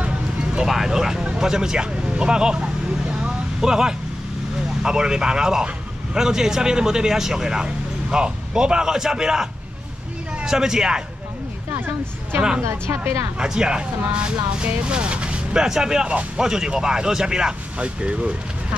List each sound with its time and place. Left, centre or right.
0.6 s speech: centre
1.4 s vehicle: centre
3.6 s speech: centre
12.4 s speech: centre
12.6 s speech: right
13.4 s speech: centre